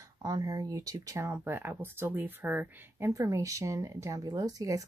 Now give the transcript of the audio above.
on her YouTube channel, but I will still leave her information down below so you guys